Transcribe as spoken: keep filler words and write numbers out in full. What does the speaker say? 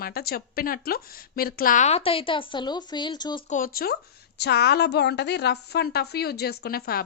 చెప్పినట్లు మీరు క్లాత్ అయితే అసలు ఫీల్ చూసుకోవచ్చు, చాలా బాగుంటుంది. Rough and tough use చేసుకునే ఫ్యాబ్రిక్.